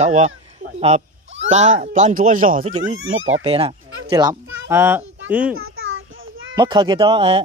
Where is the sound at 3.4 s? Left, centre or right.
Centre.